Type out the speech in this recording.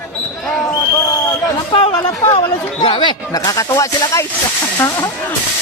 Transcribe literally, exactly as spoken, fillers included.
Walang foul, walang foul, walang suntok. Grabe, nakakatuwa sila guys.